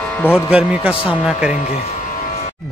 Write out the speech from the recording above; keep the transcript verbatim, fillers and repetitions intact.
बहुत गर्मी का सामना करेंगे।